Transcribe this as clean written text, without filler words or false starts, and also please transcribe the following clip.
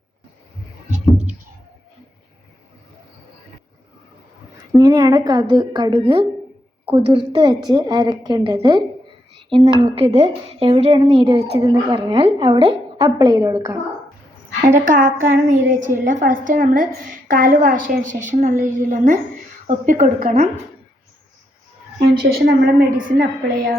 ഇങ്ങനെയാണ് കടുക് കുതിർത്ത് വെച്ച് അരയ്ക്കേണ്ടത്. ഇനി നമുക്കിത് എവിടെയാണ് നീര് വെച്ചതെന്ന് പറഞ്ഞാൽ അവിടെ അപ്ലൈ ചെയ്ത് കൊടുക്കാം. എന്റെ കാക്കാണ് നീര് വെച്ചിട്ടുള്ളത്. ഫസ്റ്റ് നമ്മൾ കാല് വാഷ് ചെയ്തതിന് ശേഷം നല്ല രീതിയിലൊന്ന് ഒപ്പിക്കൊടുക്കണം. അതിനുശേഷം നമ്മൾ മെഡിസിൻ അപ്ലൈ ചെയ്യുക.